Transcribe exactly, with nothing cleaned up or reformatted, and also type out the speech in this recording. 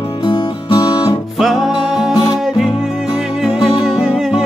Fighting.